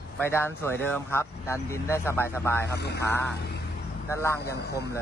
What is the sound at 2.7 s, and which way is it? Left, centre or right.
Speech, left.